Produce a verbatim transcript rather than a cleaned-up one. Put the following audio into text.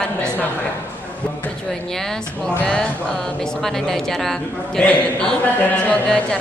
Bersama. Tujuannya semoga uh, besok kan ada acara Joti-Joti, semoga acara